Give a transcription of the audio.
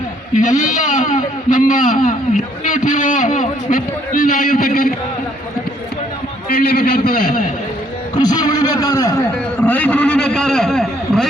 ಇದೆಲ್ಲ ನಮ್ಮ WTO ಆಗಿರ್ತಕ್ಕಂಥ ಹೇಳಬೇಕಾಗ್ತದೆ. ಕೃಷಿ ಉಳಿಬೇಕಾದ್ರೆ, ರೈತರು ಉಳಿಬೇಕಾದ್ರೆ.